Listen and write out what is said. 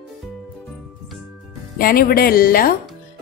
ഞാനിവിടെ എല്ലാ